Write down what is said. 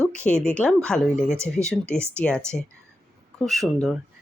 খেয়ে দেখলাম ভালোই লেগেছে, ভীষণ টেস্টি আছে, খুব সুন্দর।